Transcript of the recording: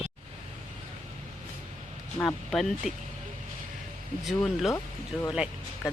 మా బంతి జూన్లో, జూలై.